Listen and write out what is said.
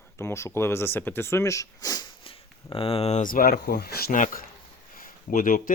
Тому що коли ви засипете суміш зверху, шнек буде.